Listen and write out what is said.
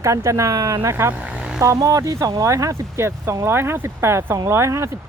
กาญจนานะครับตอม่อที่ 257 258 259